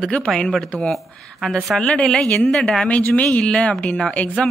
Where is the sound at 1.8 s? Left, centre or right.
Centre.